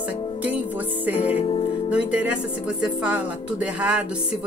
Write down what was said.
Quem você é. Não interessa se você fala tudo errado, se